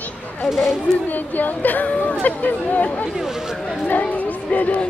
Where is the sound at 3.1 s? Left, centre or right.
Centre.